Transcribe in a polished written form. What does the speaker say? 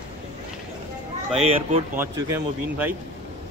भाई एयरपोर्ट पहुंच चुके हैं मुबीन भाई।